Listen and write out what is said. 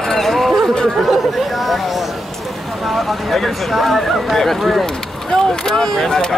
No way.